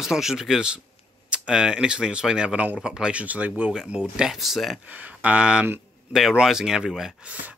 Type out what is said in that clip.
It's not just because in Italy and Spain they have an older population, so they will get more deaths there. They are rising everywhere.